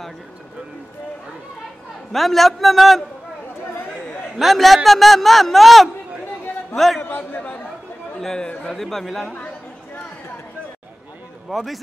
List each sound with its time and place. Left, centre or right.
2.1 s speech: centre
4.4 s a man's voice: centre
7.0 s a man's voice: left
8.2 s speech: centre
11.4 s speech: centre